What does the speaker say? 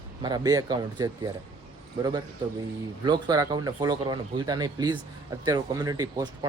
મારા બે એકાઉન્ટ છે અત્યારે, બરોબર? તો ભાઈ, વ્લોગ્સ વાળા અકાઉન્ટને ફોલો કરવાનું ભૂલતા નહીં પ્લીઝ. અત્યારે હું કમ્યુનિટી પોસ્ટ પણ.